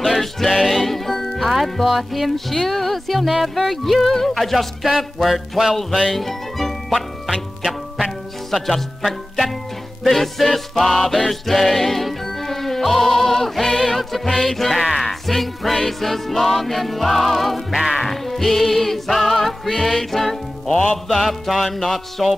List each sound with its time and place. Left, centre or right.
0.0 s music: centre
1.9 s speech: centre
8.0 s music: centre
21.1 s speech: centre